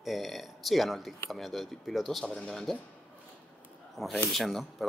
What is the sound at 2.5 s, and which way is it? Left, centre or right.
Speech, centre.